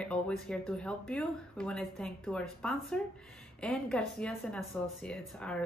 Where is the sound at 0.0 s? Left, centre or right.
Centre.